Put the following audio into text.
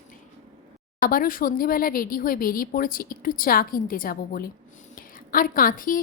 আবারও সন্ধেবেলা রেডি হয়ে বেরিয়ে পড়েছি একটু চা কিনতে যাব বলে। আর কাঁথি।